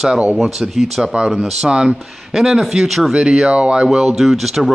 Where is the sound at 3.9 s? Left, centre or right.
Centre.